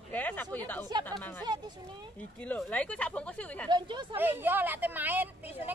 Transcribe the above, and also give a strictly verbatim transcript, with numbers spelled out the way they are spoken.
Guys, aku ya tak tak mangan. Iki lho. Lah iku sak bungkus iki wisan. Eh iya, lek main tisune.